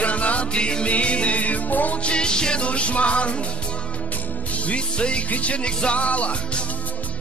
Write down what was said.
Гранаты, мины, полчище душман. В своих вечерних залах.